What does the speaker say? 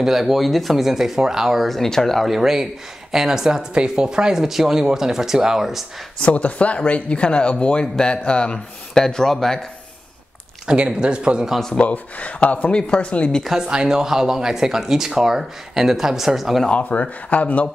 Be like, well, you did tell me it's gonna take 4 hours and you charge the hourly rate, and I still have to pay full price, but you only worked on it for 2 hours. So with the flat rate, you kind of avoid that drawback. Again, but there's pros and cons to both. For me personally, because I know how long I take on each car and the type of service I'm gonna offer, I have no